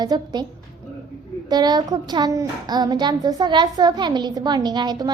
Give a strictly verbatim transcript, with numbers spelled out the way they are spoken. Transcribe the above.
जपते. तर खूप छान, म्हणजे आमचं सगळ्याच फॅमिलीचं बॉन्डिंग आहे. तुम्हाला.